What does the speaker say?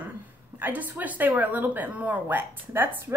I just wish they were a little bit more wet. That's